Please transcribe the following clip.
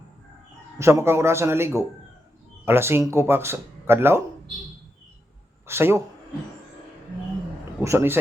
Usa man kang orasan naligo? Alas 5 pa sa kadlawon? Sayo. Usa ni.